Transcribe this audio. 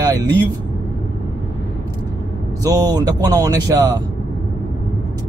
I live. So nitakuwa naonesha.